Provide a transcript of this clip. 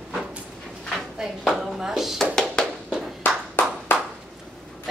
Thank you, Little Mush.